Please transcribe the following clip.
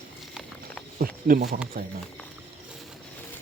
อุ๊ยลืมเอาของใส่มา